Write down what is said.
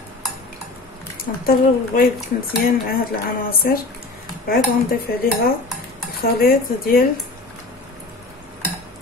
نطرب البيض مزيان مع هاد العناصر، وعاد غنضيف عليها الخليط ديال.